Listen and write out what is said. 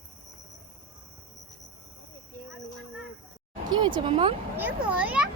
কি হয়েছে মামা?